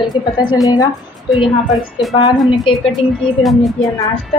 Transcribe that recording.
के पता चलेगा। तो यहाँ पर इसके बाद हमने केक कटिंग की, फिर हमने किया नाश्ता।